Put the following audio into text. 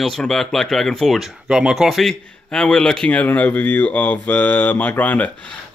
Niels from the back, Black Dragon Forge. Got my coffee and we're looking at an overview of my grinder.